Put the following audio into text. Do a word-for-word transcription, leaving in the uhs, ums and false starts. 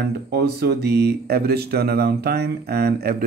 And also the average turnaround time and average.